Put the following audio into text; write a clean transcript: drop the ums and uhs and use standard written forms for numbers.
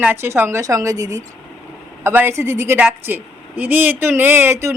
আছে সঙ্গে সঙ্গে দিদির, আবার এসে দিদিকে ডাকছে, দিদি একটু নে একটু।